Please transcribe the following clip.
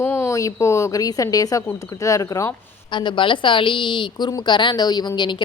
இப்போது ரீசெண்ட் டேஸாக கொடுத்துக்கிட்டு தான் இருக்கிறோம். அந்த பலசாலி குறும்புக்காரன் அந்த இவங்க நிற்கிற.